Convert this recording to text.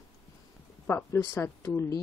41.